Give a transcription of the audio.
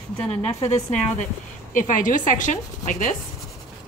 I've done enough of this now that if I do a section like this,